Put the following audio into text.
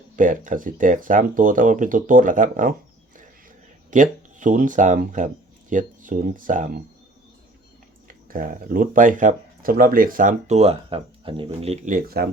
8 ก็สิแตก 3 ตัว แต่ว่าเป็นตัวโต๊ดล่ะครับ เอา 703 ครับ 703 ก็หลุดไปครับ สำหรับเลข 3 ตัวครับ อันนี้เป็นเลข 3